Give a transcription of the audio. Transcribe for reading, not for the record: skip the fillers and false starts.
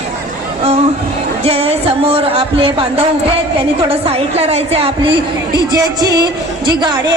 जे समोर आपले बांधव उभे आहेत त्यांनी थोडं साईडला राहायचे. आपली डीजेची जी गाडी.